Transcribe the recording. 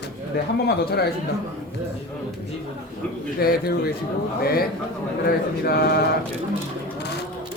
네, 한 번만 더 촬영하겠습니다. 네, 들고 계시고, 네, 촬영하겠습니다.